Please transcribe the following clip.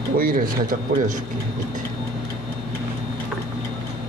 오일을 살짝 뿌려줄게요, 밑에.